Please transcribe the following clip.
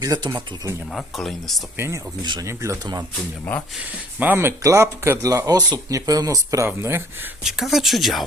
Biletomatu tu nie ma. Kolejny stopień, obniżenie, biletomatu nie ma. Mamy klapkę dla osób niepełnosprawnych. Ciekawe, czy działa.